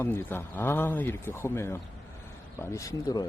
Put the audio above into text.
합니다. 아, 이렇게 험해요. 많이 힘들어요.